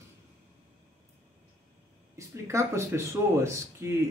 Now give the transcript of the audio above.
Explicar para as pessoas que